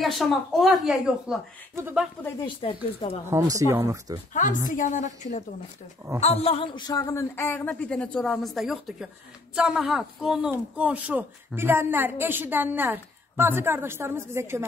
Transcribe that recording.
Yaşamaq olar ya yoxlu. Budur, bax, bu da deşlər göz qabağında. Hamısı yanıbdır. Hamısı yanaraq külə donubdur. Allahın uşağının ayağına bir dənə corabımız da yoxdur ki. Camaat, qonum, qonşu, bilənlər, eşidənlər, bacı qardaşlarımız bizə kömək.